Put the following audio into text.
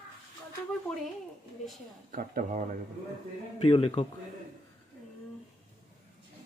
গল্পের বই পড়ি, বেশি না। কারটা ভালো লাগে পড়তে? প্রিয় লেখক?